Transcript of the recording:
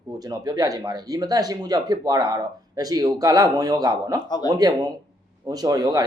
ကိုကျွန်တော်ပြောပြချင်ပါတယ်။ရေမသန့်ရှင်းမှုကြောင့်ဖြစ်ပွားတာကတော့လက်ရှိဟိုကာလဝမ်းရောဂါပေါ့နော်။ဝမ်းပျက်ဝမ်းလျှောရောဂါ။